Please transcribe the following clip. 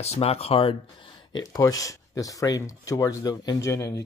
Smack hard, it pushed this frame towards the engine, and you